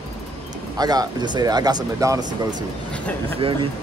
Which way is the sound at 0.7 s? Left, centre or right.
Centre.